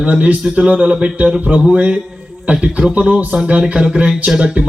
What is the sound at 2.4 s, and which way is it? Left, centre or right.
A man's voice, right.